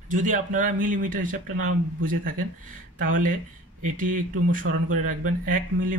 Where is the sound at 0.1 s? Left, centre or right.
Right.